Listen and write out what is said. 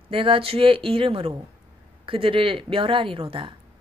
내가 주의 이름으로 그들을 멸하리로다.